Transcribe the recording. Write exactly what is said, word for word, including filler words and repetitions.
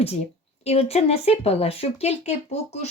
Друзі, і оце насипала, щоб тільки покуштувати.